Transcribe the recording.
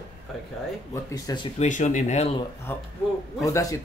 Okay. What is the situation in hell? How does it